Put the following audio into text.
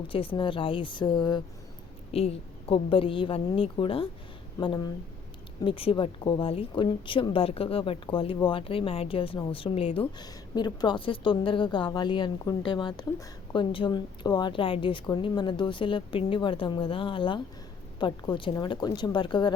చేసిన రైస్, ఈ కొబ్బరి ఇవన్నీ కూడా మనం మిక్సీ పట్టుకోవాలి. కొంచెం బరకగా పట్టుకోవాలి, వాటర్ ఏం యాడ్ చేయాల్సిన అవసరం లేదు. మీరు ప్రాసెస్ తొందరగా కావాలి అనుకుంటే మాత్రం కొంచెం వాటర్ యాడ్ చేసుకోండి. మన దోశల పిండి పడతాం కదా, అలా పట్టుకోవచ్చు అనమాట. కొంచెం బరకగా.